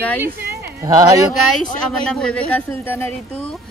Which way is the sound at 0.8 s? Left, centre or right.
Centre.